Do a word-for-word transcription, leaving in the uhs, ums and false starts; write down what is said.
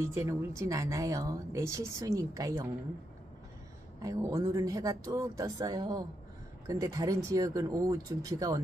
이제는 울진 않아요. 내 실수니까요. 아이고, 오늘은 해가 뚝 떴어요. 근데 다른 지역은 오후쯤 비가 온다.